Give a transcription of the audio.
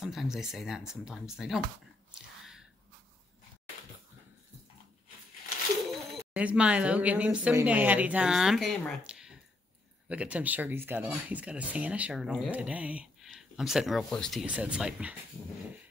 Sometimes they say that and sometimes they don't. There's Milo getting him some daddy time. Camera. Look at some shirt he's got on. He's got a Santa shirt on today. I'm sitting real close to you, so it's like...